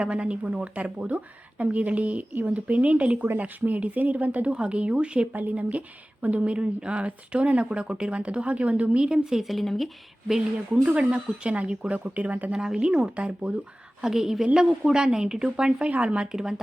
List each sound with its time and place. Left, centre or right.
0.0 s speech: right
4.5 s speech: right
5.3 s speech: right
9.0 s speech: centre
9.4 s speech: centre
10.8 s speech: right
12.5 s speech: centre
14.0 s speech: centre